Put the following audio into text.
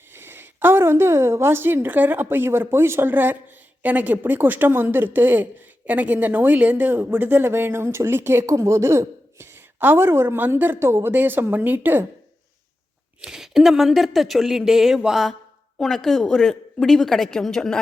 அவர் வந்து வாசிச்சுட்டு இருக்கார். அப்போ இவர் போய் சொல்கிறார், எனக்கு எப்படி குஷ்டம் வந்துருத்து, எனக்கு இந்த நோயிலேருந்து விடுதலை வேணும்னு சொல்லி கேட்கும்போது அவர் ஒரு மந்திரத்தை உபதேசம் பண்ணிட்டு, இந்த மந்திரத்தை சொல்லிகிட்டே வா, உனக்கு ஒரு விடிவு கிடைக்கும்னு சொன்னார்.